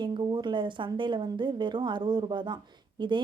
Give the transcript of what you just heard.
எங்கள் ஊரில் சந்தையில் வந்து வெறும் 60 ரூபா தான். இதே.